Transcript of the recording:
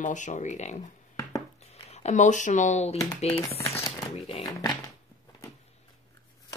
Emotional reading. Emotionally based reading.